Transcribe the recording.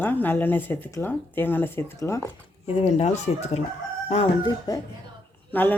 நல்லெண்ணெய் சேர்த்துக்கலாம், தேங்காய் எண்ணெய் சேர்த்துக்கலாம், எது வேண்டாலும் சேர்த்துக்கலாம். நான் வந்து இப்போ நல்ல.